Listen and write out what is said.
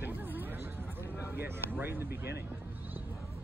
Yes, right in the beginning.